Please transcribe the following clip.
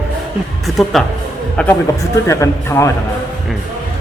붙었다. 아까 보니까 붙을 때 약간 당황하잖아. 응.